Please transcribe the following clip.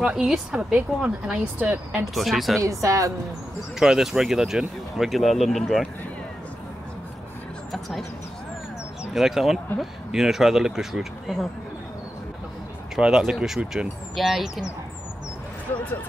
Right, he used to have a big one, and I used to end up snapping his. Try this regular gin, regular London Dry. That's nice. You like that one? Mm-hmm. You're going to try the licorice root. Mm-hmm. Try that licorice root gin. Yeah, you can.